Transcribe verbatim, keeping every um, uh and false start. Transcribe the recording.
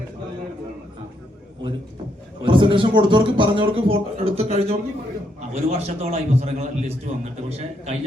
ഒരു ഒരു presentation കൊടുത്തവർക്ക്, പറഞ്ഞവർക്ക്, photo എടുത്ത് കഴിഞ്ഞവർക്ക്. ആ, ഒരു വർഷത്തോളമായി പുസ്തകങ്ങൾ ലിസ്റ്റ് വന്നിട്ട്. പക്ഷേ കഴിഞ്ഞ.